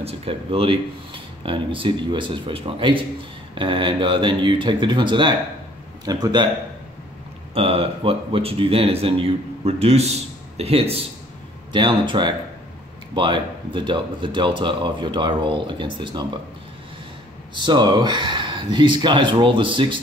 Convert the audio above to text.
Capability. And you can see the US has very strong 8. And then you take the difference of that and put that. What you do then is then you reduce the hits down the track by the delta of your die roll against this number. So these guys rolled a 6.